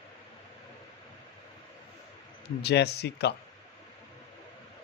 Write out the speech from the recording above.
Jessica.